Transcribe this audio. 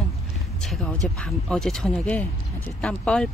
제가 어제 저녁에 아주 땀 뻘.